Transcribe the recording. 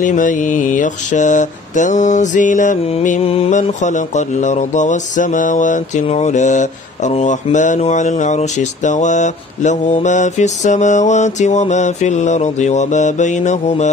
لمن يخشى. تنزيلا ممن خلق الأرض والسماوات العلى. الرحمن على العرش استوى. له ما في السماوات وما في الأرض وما بينهما.